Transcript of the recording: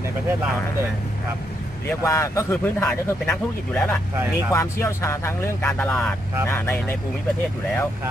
ในประเทศลาวนั่นเองครับ เรียกว่าก็คือพื้นฐานก็คือเป็นนักธุรกิจอยู่แล้วล่ะ ใช่ครับ มีความเชี่ยวชาญทั้งเรื่องการตลาด ครับ นะในภูมิประเทศอยู่แล้ว